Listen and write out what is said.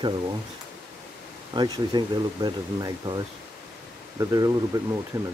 Currawongs. I actually think they look better than magpies, but they're a little bit more timid.